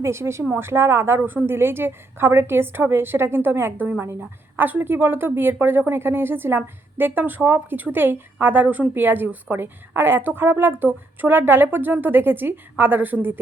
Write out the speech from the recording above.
বেশি বেশি মশলা আর আদা রসুন দিলেই যে খাবারের টেস্ট হবে সেটা কিন্তু আমি একদমই মানি না। আসলে কি বলতো, বিয়ের পরে যখন এখানে এসেছিলাম দেখতাম সব কিছুতেই আদা রসুন পেঁয়াজ ইউজ করে, আর এত খারাপ লাগতো, ছোলার ডালে পর্যন্ত দেখেছি আদা রসুন দিতে।